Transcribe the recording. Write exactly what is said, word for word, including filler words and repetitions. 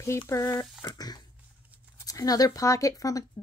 paper. Another pocket from